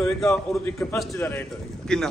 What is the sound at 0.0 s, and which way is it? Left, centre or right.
A man's voice, centre.